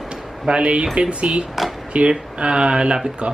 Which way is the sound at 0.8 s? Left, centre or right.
Right.